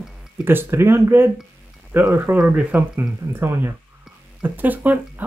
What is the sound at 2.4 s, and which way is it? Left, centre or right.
Speech, centre.